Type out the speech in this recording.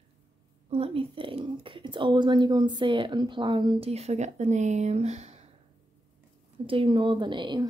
Let me think. It's always when you go and see it unplanned, you forget the name. I do know the name.